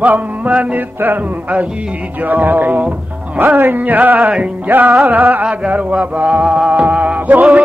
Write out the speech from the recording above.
Ministan Ahidjo, manyan gyara a garwa ba.